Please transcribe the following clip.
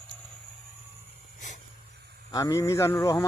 আমি মিজানুর রহমান।